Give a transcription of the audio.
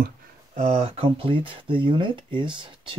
Complete the unit is to